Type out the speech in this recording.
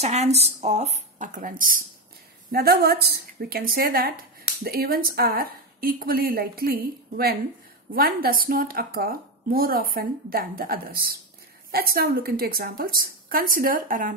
chance of occurrence. In other words, we can say that the events are equally likely when one does not occur more often than the others. Let's now look into examples. Consider a random